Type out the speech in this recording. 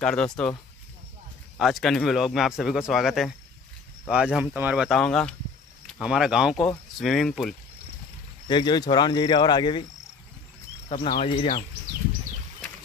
नमस्कार दोस्तों, आज का न्यू व्लॉग में आप सभी को स्वागत है। तो आज हम तुम्हारे बताऊंगा हमारा गांव को स्विमिंग पूल। एक जो भी छोरान जा रहा और आगे भी सब नहावा जा रहा हम।